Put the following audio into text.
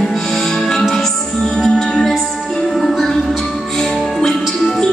And I see thee dressed in white, with two